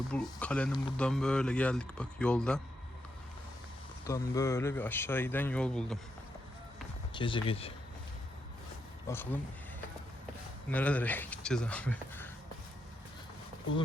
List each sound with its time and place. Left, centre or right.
0.1 s speech: centre
4.0 s speech: centre
7.1 s speech: centre
9.0 s speech: centre
10.7 s speech: centre